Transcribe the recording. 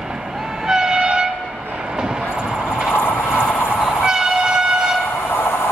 (no speech)